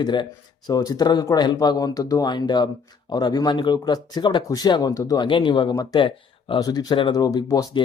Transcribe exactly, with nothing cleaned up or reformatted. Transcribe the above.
So ಚಿತ್ರರಂಗ ಕೂಡ help ಆಗುವಂಥದ್ದು ಆ್ಯಂಡ್ ಅವರ ಅಭಿಮಾನಿಗಳು ಕೂಡ ಸಿಕ್ಕಾಪಟ್ಟೆ ಖುಷಿ ಆಗುವಂಥದ್ದು. ಅಗೇನ್ ಇವಾಗ ಮತ್ತೆ ಆ, ಸುದೀಪ್ ಸರ್ ಏನಾದರೂ ಬಿಗ್ ಬಾಸ್ಗೆ.